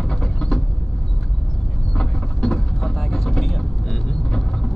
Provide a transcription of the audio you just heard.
Có tay cái sụp à? Ừ.